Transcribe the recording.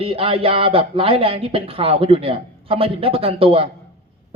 ดีอาญาแบบร้ายแรงที่เป็นข่าวกันอยู่เนี่ยทำไมถึงได้ประกันตัว